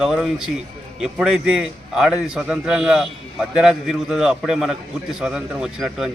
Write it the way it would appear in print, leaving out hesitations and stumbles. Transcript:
గౌరవించి ఎప్పుడైతే ఆడది స్వతంత్రంగా మధ్యరాత్రి తిరుగుతుందో అప్పుడే మనకు పూర్తి స్వతంత్రం వచ్చినట్టు అని.